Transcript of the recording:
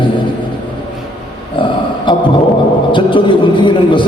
앞으로 저쪽이 움직이는 것을.